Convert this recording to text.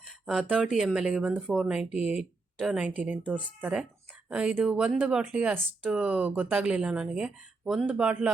30 mlಗೆ ಬಂದು 498.99 ತೋರಿಸ್ತಾರೆ. ಇದು ಒಂದು ಬಾಟ್ಲಿಗೆ ಅಷ್ಟು ಗೊತ್ತಾಗಲಿಲ್ಲ ನನಗೆ. ಒಂದು ಬಾಟ್ಲ್.